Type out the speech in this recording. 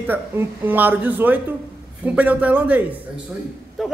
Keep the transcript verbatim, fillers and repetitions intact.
Um, um aro dezoito com pneu tailandês. É isso aí. Então,